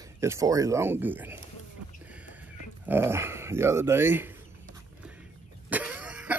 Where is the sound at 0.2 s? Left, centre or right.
Centre.